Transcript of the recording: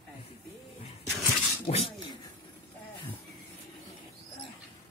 Ой.